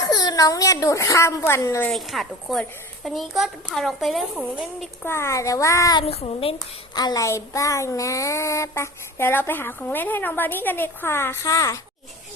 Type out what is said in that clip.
คือน้องเนี่ยโดดข้ามวันเลยค่ะทุกคน วันนี้ก็พาน้องไปเล่นของเล่นดีกว่า แต่ว่ามีของเล่นอะไรบ้างนะไปเดี๋ยวเราไปหาของเล่นให้น้องบอนนี่กันดีกว่าค่ะ